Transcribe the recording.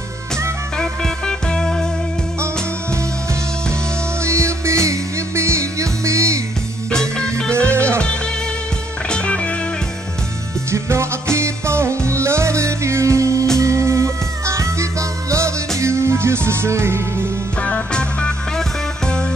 Oh, you mean, you mean, you mean, baby. But you know I keep on loving you. I keep on loving you just the same.